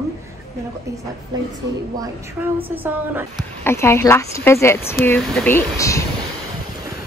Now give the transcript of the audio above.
And then I've got these like floaty white trousers on. Okay, last visit to the beach.